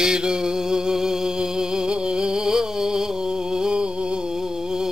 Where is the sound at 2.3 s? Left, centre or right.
Centre.